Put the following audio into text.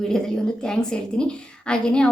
ವಿಡಿಯೋದಲ್ಲಿ ಒಂದು thanks ಹೇಳ್ತೀನಿ. ಹಾಗೆಯೇ.